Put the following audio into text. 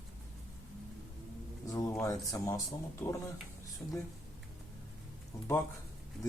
Заливається масло моторне сюди, в бак.